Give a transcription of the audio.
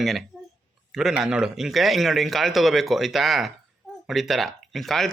ಹಂಗೇನೆ ಇವರು. ನಾನು ನೋಡು, ಹಿಂಗೆ ಹಿಂಗೆ ನೋಡಿ, ಹಿಂಗೆ ಕಾಳು ತೊಗೋಬೇಕು, ಆಯ್ತಾ? ನೋಡಿ, ಈ ಥರ ಹಿಂಗೆ ಕಾಳು.